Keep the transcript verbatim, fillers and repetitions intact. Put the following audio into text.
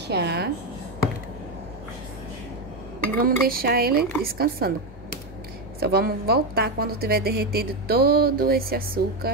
E vamos deixar ele descansando. Só vamos voltar quando tiver derretido todo esse açúcar.